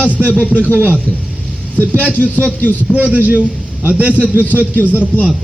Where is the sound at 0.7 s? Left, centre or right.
Right.